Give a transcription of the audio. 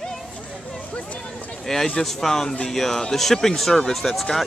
Hey, I just found the shipping service that Scott